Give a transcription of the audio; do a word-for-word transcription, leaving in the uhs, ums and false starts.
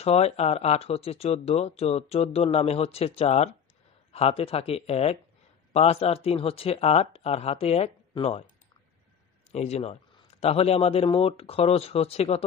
ছয় আর আট হচ্ছে চোদ্দো, চোদ্দোর নামে হচ্ছে চার, হাতে থাকে এক, পাঁচ আর তিন হচ্ছে আট, আর হাতে এক নয়, এই যে নয়। তাহলে আমাদের মোট খরচ হচ্ছে কত?